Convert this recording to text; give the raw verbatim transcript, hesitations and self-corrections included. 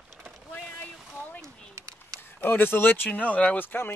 Why are you calling me? Oh, just to let you know that I was coming.